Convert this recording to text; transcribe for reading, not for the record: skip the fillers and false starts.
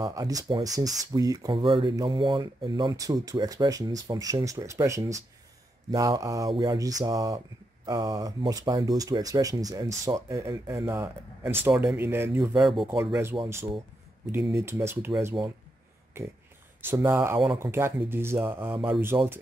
At this point, since we converted num1 and num2 to expressions, from strings to expressions, now we are just multiplying those two expressions and store them in a new variable called res1. So we didn't need to mess with res1. Okay, so now I want to concatenate these my result